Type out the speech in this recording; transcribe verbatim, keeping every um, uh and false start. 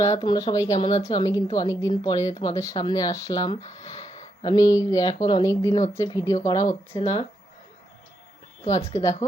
তোমরা সবাই কেমন আছো? আমি কিন্তু অনেক দিন পরে তোমাদের সামনে আসলাম। আমি এখন অনেক দিন হচ্ছে ভিডিও করা হচ্ছে না, তো আজকে দেখো।